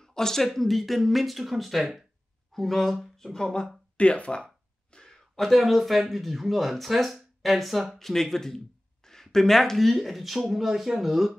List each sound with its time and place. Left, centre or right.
0.0 s a sound: centre
0.6 s speech: centre
3.9 s speech: left
4.9 s speech: centre